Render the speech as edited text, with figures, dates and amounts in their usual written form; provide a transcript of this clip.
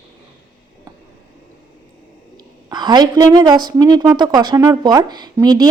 High ফ্লেমে 10 minute মতো কষানোর পর মিডিয়াম।